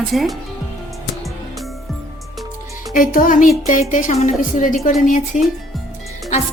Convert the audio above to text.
মাঝে। এই তো আমি ইফতারিতে সামান্য কিছু রেডি করে নিয়েছি। আজকে।